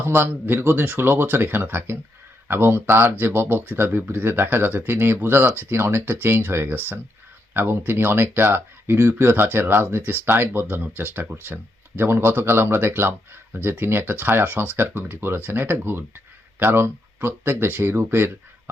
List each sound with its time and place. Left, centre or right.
0.0 s speech: right